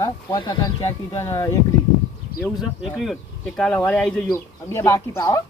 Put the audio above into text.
પાંચ હતા ને ચાર પીધા ને એક રહ્યું. એવું છે? એક રહ્યું તે કાલ સવારે આવી જજો. બે બાકી પાવો.